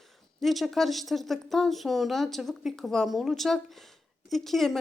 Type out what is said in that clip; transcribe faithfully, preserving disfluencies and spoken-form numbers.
İyice karıştırdıktan sonra cıvık bir kıvam olacak. iki yemek